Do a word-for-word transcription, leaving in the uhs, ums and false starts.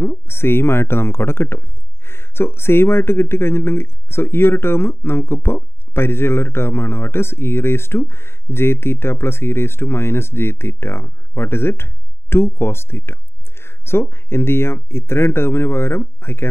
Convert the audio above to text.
Same ആയിട്ട് നമുക്കവിടെ കിട്ടും. സോ സെയിം ആയിട്ട് കിട്ടിക്കഴിഞ്ഞിട്ടുണ്ടെങ്കിൽ, സോ ഈ ഒരു ടേം നമുക്കിപ്പോൾ പരിചയമുള്ളൊരു ടേമാണ്. What is e raise to j theta plus e raise to minus j theta? What is it? Two cos theta. So എന്ത് ചെയ്യാം? ഇത്രയും ടേമിന് പകരം I can.